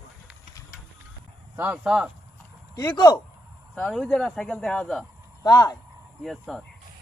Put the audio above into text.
Sir, sir. কি কো? Sir, ওই যে সাইকেল দেখা যা। তাই? Yes sir.